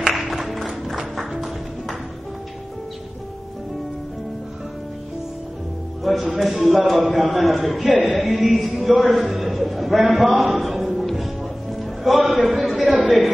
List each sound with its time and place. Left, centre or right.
0.0 s music: centre
6.0 s a man's voice: centre
7.9 s music: centre
8.2 s a man's voice: centre
11.7 s music: centre
12.4 s a sound: centre